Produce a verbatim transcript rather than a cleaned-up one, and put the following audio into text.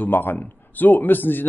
Machen. So müssen Sie